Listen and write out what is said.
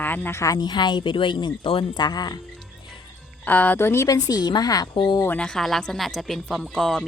านนะคะอันนี้ให้ไปด้วยอีกหนึ่งต้นจ้า ตัวนี้เป็นสีมหาโพธิ์นะคะ ลักษณะจะเป็นฟอร์มกอ